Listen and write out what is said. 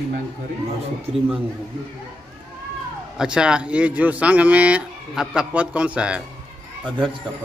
9 सूत्री मांग होगी। अच्छा, ये जो संघ में आपका पद कौन सा है? अध्यक्ष का।